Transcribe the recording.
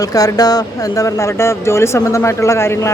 ആൾക്കാരുടെ എന്താ പറയുക, അവരുടെ ജോലി സംബന്ധമായിട്ടുള്ള കാര്യങ്ങൾ.